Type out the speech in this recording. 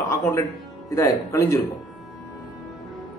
அக்கௌண்ட்ல இதாயிருக்கும், கழிஞ்சிருக்கும்.